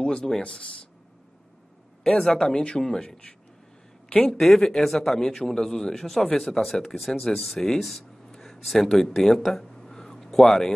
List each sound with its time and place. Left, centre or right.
0.0 s a sound: centre
0.4 s speech: left
2.1 s a man's voice: centre
4.3 s a man's voice: centre